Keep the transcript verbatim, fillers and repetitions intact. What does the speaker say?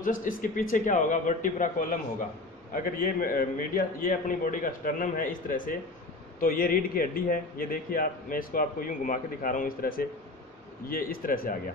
Just इसके पीछे क्या होगा, वर्टिब्रा कॉलम होगा। अगर ये मीडिया, ये अपनी बॉडी का स्टर्नम है इस तरह से, तो ये रीढ़ की हड्डी है। ये देखिए आप, मैं इसको आपको यूं घुमा के दिखा रहा हूँ इस तरह से, ये इस तरह से आ गया।